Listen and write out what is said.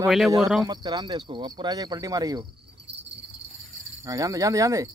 पहले बोल रहा हूँ। मत करान दे इसको, अब पूरा पलटी मारी हो। हाँ, जान दे, जान दे, जान दे।